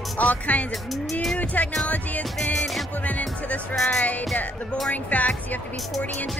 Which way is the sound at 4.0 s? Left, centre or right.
Left.